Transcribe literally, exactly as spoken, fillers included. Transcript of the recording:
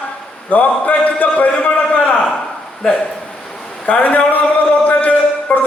ഡോക്ടറേറ്റിന്റെ പെരുമഴക്കാലാണ്, അല്ലേ? കഴിഞ്ഞ തവണ നമ്മൾ ഡോക്ടറേറ്റ് കൊടുത്തു.